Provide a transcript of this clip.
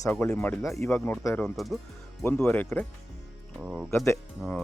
ಸಾಗುವಳಿ ಮಾಡಿಲ್ಲ. ಇವಾಗ ನೋಡ್ತಾ ಇರುವಂಥದ್ದು 1.5 ಎಕರೆ ಗದ್ದೆ.